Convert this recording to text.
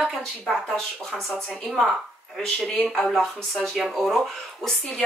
كان شي 14 و95، اما 20 او لا 15 ديال الاورو. وال style.